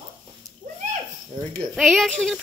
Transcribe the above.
Very good. Are you actually gonna